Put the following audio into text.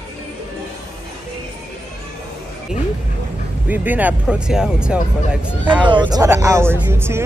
We've been at Protea Hotel for like hours, a lot of hours.